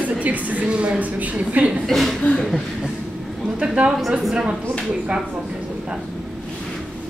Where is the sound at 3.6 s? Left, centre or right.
Right.